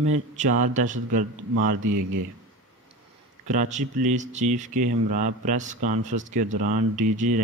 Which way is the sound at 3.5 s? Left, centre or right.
Centre.